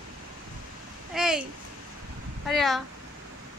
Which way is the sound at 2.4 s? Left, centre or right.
Centre.